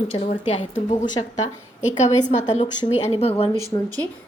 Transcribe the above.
वरती आहे. तुम्ही बघू शकता, एका वेळेस माता लक्ष्मी आणि भगवान विष्णूंची.